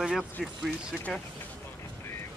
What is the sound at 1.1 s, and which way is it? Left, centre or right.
Speech, centre.